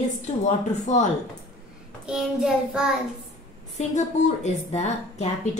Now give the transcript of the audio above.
Highest waterfall? Angel Falls. Singapore is the capital.